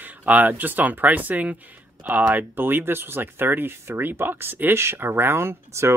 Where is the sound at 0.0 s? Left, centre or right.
Right.